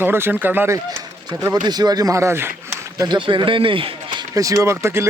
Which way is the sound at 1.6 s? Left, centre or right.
Right.